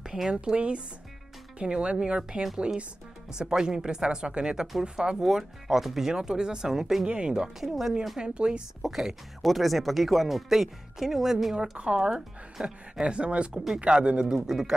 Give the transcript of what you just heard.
pen, please? Can you lend me your pen, please? Você pode me emprestar a sua caneta, por favor? Ó, tô pedindo autorização, não peguei ainda, ó. Can you lend me your pen, please? Ok. Outro exemplo aqui que eu anotei. Can you lend me your car? Essa é mais complicada, né? Do